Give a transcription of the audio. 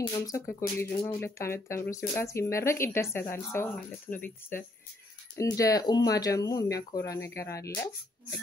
ማንኛውም ሰው ከኮሌጅ እንኳን 2 ዓመት ተምሮ ሲወጣ ሲመረቅ ይደሰታል ሰው ማለት ነው። ቤተሰብ እንደ ኡማ ደግሞ የሚያኮራ ነገር አለ።